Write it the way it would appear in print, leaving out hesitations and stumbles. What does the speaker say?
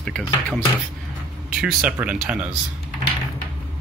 Because it comes with two separate antennas.